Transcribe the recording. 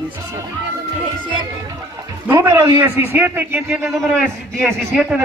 Número 17, ¿quién tiene el número 17 de